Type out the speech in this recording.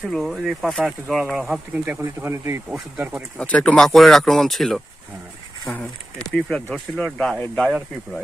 ছিল যে পাতা একটু জড়া জড়া ভাবতে, কিন্তু এখন একটুখানি যে ওষুধ দেওয়ার পরে। আচ্ছা, একটু মাকড়ের আক্রমণ ছিল। হ্যাঁ, এই পিঁপড়া ধরছিল, ডায়ার পিঁপড়া।